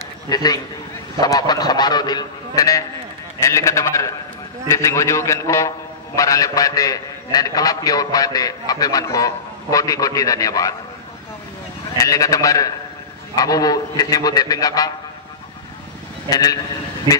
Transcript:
Tising समापन समारोह दिल तेने। En lekate mar tising huju ken ko mar ale paete nen club ki or paete ape man ko koti koti dhanyabad. En lekate mar abu bu tising bu depengaka. En.